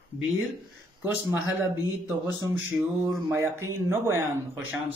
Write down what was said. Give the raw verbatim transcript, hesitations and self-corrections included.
بیر کوس محلہ بی توغو سُم شیور مہ یقین نو بویان خوشان۔